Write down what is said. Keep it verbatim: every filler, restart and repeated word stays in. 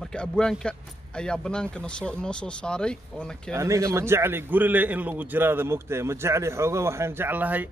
Marka abwaanka ayaa banaanka nasoo noo soo saaray oo na keenay Aniga ma meeshan. Jecli gurile in lagu jiraada, mogtahay, ma jecli. Xooga waxaan jeclahay.